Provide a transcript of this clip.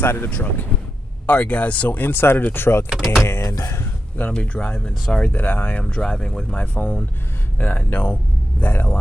Side of the truck. All right, guys, so inside of the truck, and I'm gonna be driving. Sorry that I am driving with my phone, and I know that a lot.